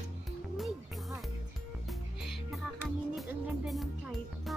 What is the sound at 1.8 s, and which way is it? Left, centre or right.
Music, centre.